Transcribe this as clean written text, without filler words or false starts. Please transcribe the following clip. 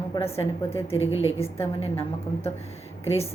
కూడా చనిపోతే తిరిగి లెగిస్తామనే నమ్మకంతో క్రీస్తు.